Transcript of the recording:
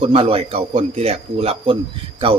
คนมา 109 คน ที่แรกปู่รับคน